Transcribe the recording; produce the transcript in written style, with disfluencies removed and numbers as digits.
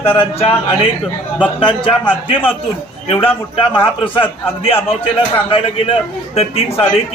अनेक भक्तांच्या माध्यमातून एवढा मोठा महाप्रसाद, अगदी अमावस्येला सांगायला गेलं तर 3-3.5.